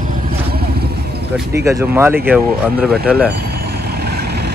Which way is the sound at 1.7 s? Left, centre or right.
Centre.